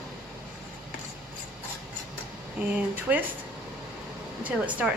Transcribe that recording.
And twist until it starts